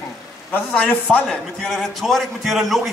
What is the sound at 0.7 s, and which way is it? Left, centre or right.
A man's voice, centre.